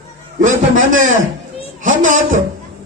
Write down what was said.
ಇವತ್ತು ಮೊನ್ನೆ ಹಬ್ಬ ಆತು.